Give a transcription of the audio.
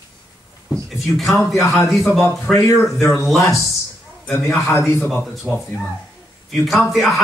If you count the ahadith about prayer, they're less than the ahadith about the 12th Imam. If you count the ahadith